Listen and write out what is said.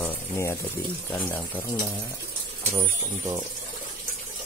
Ini ada di kandang ternak. Terus untuk